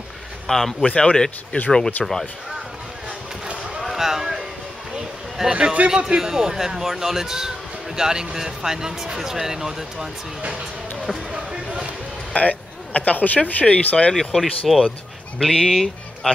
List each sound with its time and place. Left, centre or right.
0.5 s speech: centre
0.8 s speech: left
1.1 s speech: centre
2.0 s speech: centre
3.8 s a sound: centre
5.5 s speech: right
12.4 s speech: left
14.3 s speech: centre